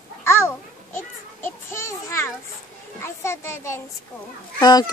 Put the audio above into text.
Oh, it's his house. I said that in school. Okay.